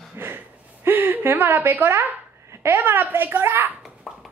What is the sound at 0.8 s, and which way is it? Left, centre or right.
A woman's voice, right.